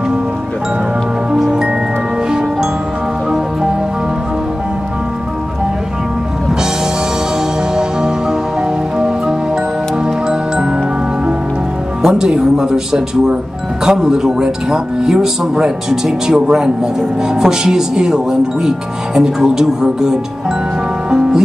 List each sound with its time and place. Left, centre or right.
1.4 s music: centre
7.7 s music: centre
10.0 s music: right
12.0 s speech: centre